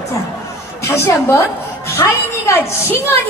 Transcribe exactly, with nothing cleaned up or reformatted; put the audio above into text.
자, 다시 한번 가인이가 징언이.